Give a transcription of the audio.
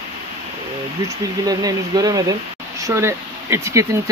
Güç bilgilerini henüz göremedim. Şöyle etiketini.